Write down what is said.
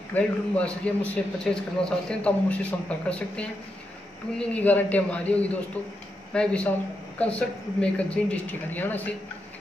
Well tune बांसुरी मुझसे purchase करना चाहते हैं तो आप मुझसे संपर्क कर सकते हैं। ट्यूनिंग की गारंटी हमारी होगी दोस्तों। मैं Vishal, concert maker, Jind district Haryana से।